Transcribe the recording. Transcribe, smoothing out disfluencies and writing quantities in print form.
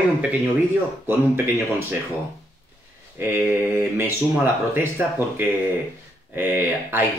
Un pequeño vídeo con un pequeño consejo. Me sumo a la protesta porque hay